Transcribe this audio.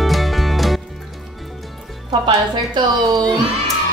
Papai acertou.